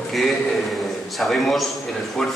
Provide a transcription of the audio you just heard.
Que sabemos el esfuerzo.